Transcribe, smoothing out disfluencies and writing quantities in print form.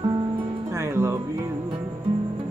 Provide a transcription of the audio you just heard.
I love you.